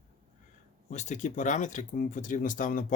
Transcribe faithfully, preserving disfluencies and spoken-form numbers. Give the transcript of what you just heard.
Ось такі параметри, кому потрібно, став на.